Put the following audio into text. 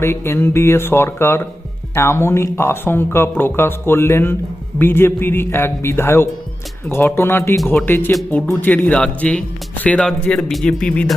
NDA সরকার, এমনই আশঙ্কা প্রকাশ করলেন বিজেপিরই এক বিধায়ক। ঘটনাটি ঘটেছে পুডুচেরি রাজ্যে। সে রাজ্যের বিজেপি বিধায়ক।